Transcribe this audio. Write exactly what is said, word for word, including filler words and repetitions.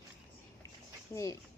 นี่